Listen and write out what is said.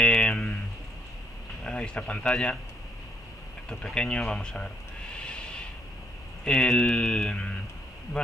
Ahí está pantalla. Esto es pequeño, vamos a ver. Bueno,